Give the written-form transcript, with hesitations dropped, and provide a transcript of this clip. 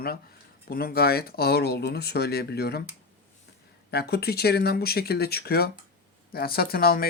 Bunun gayet ağır olduğunu söyleyebiliyorum. Yani kutu içeriğinden bu şekilde çıkıyor. Yani satın almayı